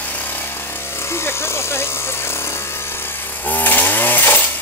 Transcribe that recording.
Du, wir können doch da hinten schon ankippen.